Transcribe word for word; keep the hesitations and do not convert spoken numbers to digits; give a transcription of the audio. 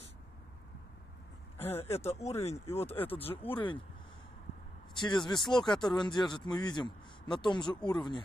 Это уровень, и вот этот же уровень через весло, которое он держит, мы видим на том же уровне.